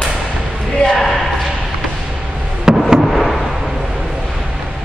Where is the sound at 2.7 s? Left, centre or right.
Centre.